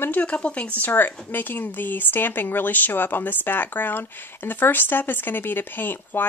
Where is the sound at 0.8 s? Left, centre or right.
Left.